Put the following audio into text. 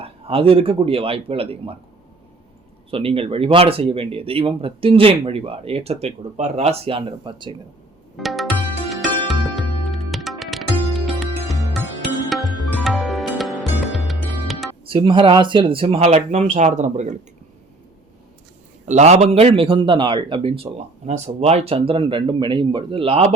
அது இருக்கக்கூடிய வாய்ப்புகள் அதிகமாக இருக்கும். ஸோ நீங்கள் வழிபாடு செய்ய வேண்டிய தெய்வம் பிரத்யுஞ்சயன் வழிபாடு ஏற்றத்தை கொடுப்பார். ராசியா நிறம் பச்சை நிறம். சிம்ம ராசி அல்லது சிம்ம லக்னம் சார்ந்த நபர்களுக்கு லாபங்கள் மிகுந்த நாள் அப்படின்னு சொல்லலாம். ஆனால் செவ்வாய் சந்திரன் ரெண்டும் இணையும் பொழுது லாப